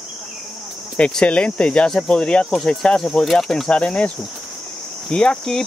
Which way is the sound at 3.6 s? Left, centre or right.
Left.